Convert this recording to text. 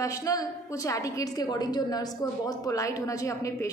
Professional कुछ etiquettes के according जो नर्स को बहुत पोलाइट होना चाहिए अपने।